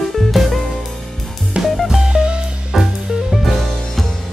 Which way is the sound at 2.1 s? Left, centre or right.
Right.